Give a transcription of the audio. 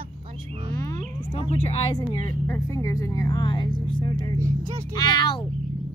Just don't put your eyes in your or fingers in your eyes. They're so dirty. Just ow.